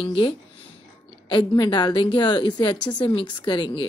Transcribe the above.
Egg में डाल देंगे और इसे अच्छे से मिक्स करेंगे।